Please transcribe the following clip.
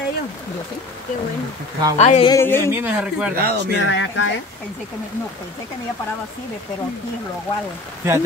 Yo sí. Qué bueno. Ay, ay, ay, ay. De mí no se recuerda. Cuidado, mira. Acá, Pensé que me había parado así, ve, pero aquí lo guardo. Fíjate.